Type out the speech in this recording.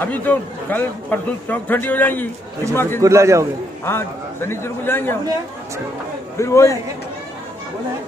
अभी तो कल परसों चौक ठंडी हो जाएंगी। कुर्ला जाओगे? हाँ, शनिचर को जाएंगे हम, फिर वही।